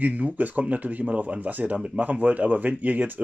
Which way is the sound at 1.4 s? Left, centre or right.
Right.